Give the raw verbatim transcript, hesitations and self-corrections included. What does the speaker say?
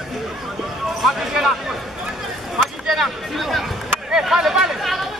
Maju tenang. Maju tenang. Eh, balik, balik.